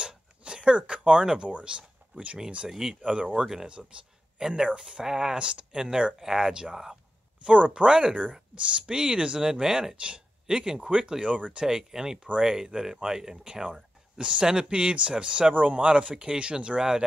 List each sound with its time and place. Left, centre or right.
0.0 s a sound: right
1.5 s speech: right
2.7 s speech: centre
3.1 s speech: right
3.8 s speech: centre
4.6 s speech: right
5.0 s speech: centre
7.4 s speech: right
11.6 s speech: centre
15.5 s speech: right; by 17.0 s centre